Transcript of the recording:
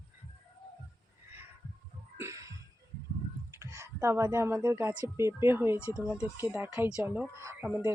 তা বাদে আমাদের গাছে পেঁপে হয়েছে, তোমাদেরকে দেখাই চলো। আমাদের।